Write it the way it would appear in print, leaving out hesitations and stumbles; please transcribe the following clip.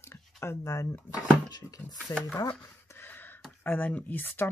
And then just so you can see that. And then you stamp.